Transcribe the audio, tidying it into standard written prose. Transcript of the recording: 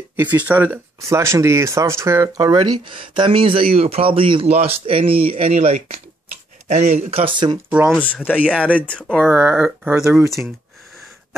If you started flashing the software already, that means that you probably lost any custom ROMs that you added or the rooting.